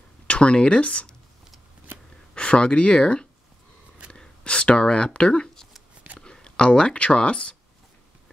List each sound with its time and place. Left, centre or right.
0.3 s speech: left
2.3 s speech: left
4.1 s a sound: left
6.2 s speech: left